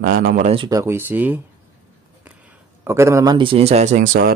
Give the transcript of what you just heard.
Nah, nomornya sudah aku isi. Oke teman-teman, di sini saya sensor.